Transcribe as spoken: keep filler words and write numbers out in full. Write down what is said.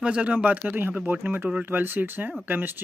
अगर हम बात करें तो यहाँ पे बॉटनी में total twelve seats हैं, केमिस्ट्री।